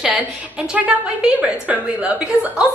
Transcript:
And check out my favorites from Lelo, because also